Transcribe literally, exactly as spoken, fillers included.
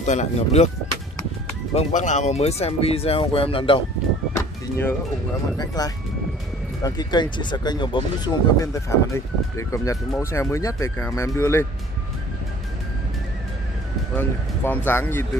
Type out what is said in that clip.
Tai nạn ngập nước. Vâng, bác nào mà mới xem video của em lần đầu thì nhớ ủng hộ em bằng cách like, đăng ký kênh, chia sẻ kênh và bấm nút chuông phía bên tay phải màn hình để cập nhật những mẫu xe mới nhất về cả mà em đưa lên. Vâng, form dáng nhìn từ